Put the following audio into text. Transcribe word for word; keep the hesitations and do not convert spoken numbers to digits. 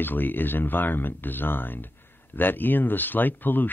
Is environment designed that e'en the slight pollution.